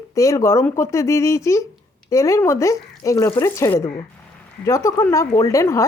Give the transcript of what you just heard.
তেল গরম করতে দিয়ে দিয়েছি, তেলের মধ্যে এগুলো করে ছেড়ে দেবো যতক্ষণ না গোল্ডেন হয়।